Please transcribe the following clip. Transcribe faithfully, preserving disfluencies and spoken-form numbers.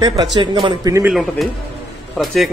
ప్రత్యేకంగా మనకి పిండి మిల్లు ఉంటుంది ప్రత్యేకంగా.